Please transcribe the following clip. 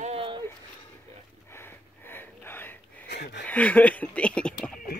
Damn.